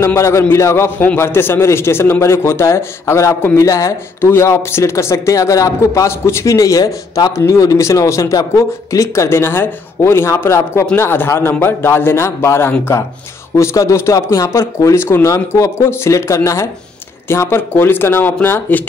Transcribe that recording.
Number अगर मिला होगा, फॉर्म भरते समय रजिस्ट्रेशन नंबर एक होता है, अगर आपको मिला है तो यह आप सिलेक्ट कर सकते हैं। अगर आपको पास कुछ भी नहीं है तो आप new admission option पे आपको क्लिक कर देना है और यहाँ पर आपको अपना आधार नंबर डाल देना है 12 अंक का। उसका दोस्तों आपको यहाँ पर कॉलेज को नाम को आपको सिलेक्ट करना है। यहाँ पर कॉलेज का नाम अपना।